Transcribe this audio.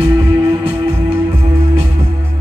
(no speech)